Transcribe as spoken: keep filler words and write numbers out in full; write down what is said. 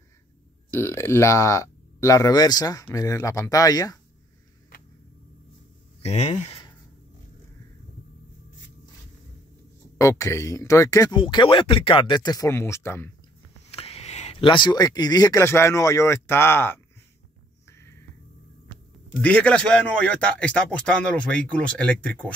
La, la reversa, miren la pantalla. ¿Eh? Ok, entonces, ¿qué, qué voy a explicar de este Ford Mustang? La ciudad, y dije que la ciudad de Nueva York está... Dije que la ciudad de Nueva York está, está apostando a los vehículos eléctricos.